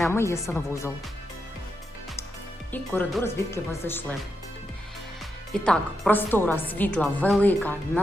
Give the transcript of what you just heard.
Є санвузол. І коридор, звідки ми зайшли. І так, простора, світла, велика.